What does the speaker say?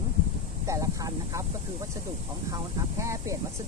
แต่ละคันนะครับ ก็คือวัสดุของเขานะครับ แค่เปลี่ยนวัส